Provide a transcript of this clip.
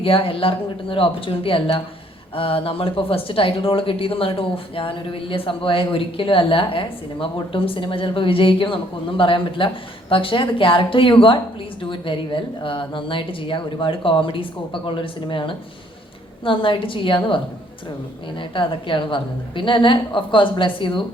എല്ലാവർക്കും കിട്ടുന്ന ഒരു ഓപ്പർച്യൂണിറ്റി അല്ല. നമ്മളിപ്പോൾ first title role കിട്ടിയെന്ന് പറഞ്ഞിട്ട് ഓഫ് ഞാനൊരു വലിയ സംഭവമായി, ഒരിക്കലും അല്ല. സിനിമ പൊട്ടും, സിനിമ ചിലപ്പോൾ വിജയിക്കും, നമുക്കൊന്നും പറയാൻ പറ്റില്ല. പക്ഷേ the character you got, please do it very well. നന്നായിട്ട് ചെയ്യുക. ഒരുപാട് കോമഡി സ്കോപ്പൊക്കെ ഉള്ളൊരു സിനിമയാണ്, നന്നായിട്ട് ചെയ്യാന്ന് പറഞ്ഞു. അത്രേ ഉള്ളൂ. മെയിനായിട്ട് അതൊക്കെയാണ് പറഞ്ഞത്. പിന്നെ എന്നെ of course bless ചെയ്തു.